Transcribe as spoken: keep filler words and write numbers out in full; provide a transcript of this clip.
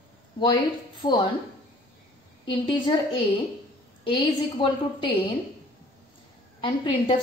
Void fun integer a, a is equal to ten and printf.